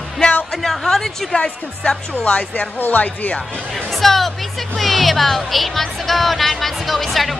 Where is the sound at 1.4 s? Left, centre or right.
Left.